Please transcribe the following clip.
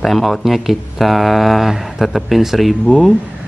Timeoutnya kita tetepin 1000.